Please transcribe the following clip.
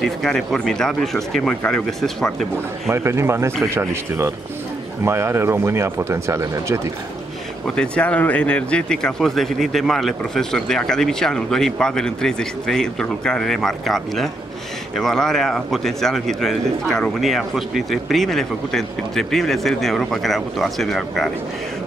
Verificare formidabilă și o schemă care o găsesc foarte bună. Mai pe limba nespecialiștilor, mai are România potențial energetic? Potențialul energetic a fost definit de marele profesor, de academicianul Dorin Pavel în 33, într-o lucrare remarcabilă. Evaluarea potențialului hidroenergetic a României a fost printre primele făcute, printre primele țări din Europa care au avut o asemenea lucrare.